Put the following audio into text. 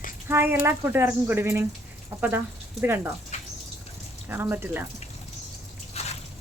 Hi, എല്ലാ കൂട്ടുകാർക്കും good evening. അപ്പോൾ ദാ ഇത് കണ്ടോ, കാണാൻ പറ്റില്ല.